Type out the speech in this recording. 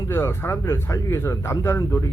사람들을 살리기 위해서는 남다른 노력이.